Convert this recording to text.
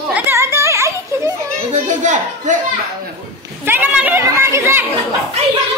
ꯑꯗꯨ ꯑꯩꯒꯤ ꯈꯤꯇꯪ꯫ ꯁꯦ, ꯁꯦ, ꯁꯦ, ꯁꯦ꯫ ꯁꯦ, ꯅꯃꯥꯡꯒꯤꯁꯦ, ꯅꯃꯥꯡꯒꯤꯁꯦ꯫